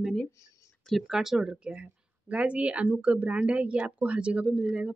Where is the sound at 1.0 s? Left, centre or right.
Centre.